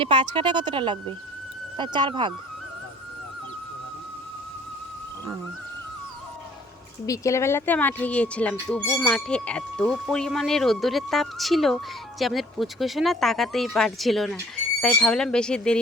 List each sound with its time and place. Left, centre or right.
0.0 s speech: centre
7.0 s a woman's voice: centre